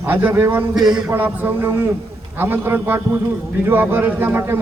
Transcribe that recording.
હાજર રહેવાનું છે, એનું પણ આપ સૌને હું આમંત્રણ પાઠવું છું. બીજો આભાર એટલા માટે.